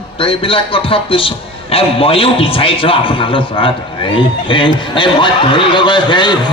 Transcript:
তো এইবিলাক কথা পিছত। ময়ো বিচাৰিছো আপোনালোক ওচৰত। এই মই তৰুণ গগৈ সেই।